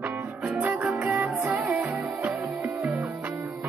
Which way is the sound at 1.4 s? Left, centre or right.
Centre.